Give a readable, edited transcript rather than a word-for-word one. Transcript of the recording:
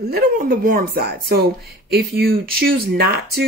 A little on the warm side. So if you choose not to